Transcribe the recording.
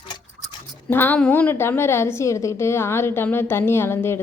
நான் 3 டம்ளர் அரிசி எடுத்துக்கிட்டு 6 டம்ளர் தண்ணி அளந்து.